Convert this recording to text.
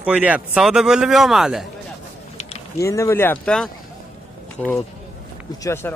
Qo'yilyapti. Savdo bo'ldimi yo'qmi hali? Endi bo'lyapti. Xo'p. 3 yashar.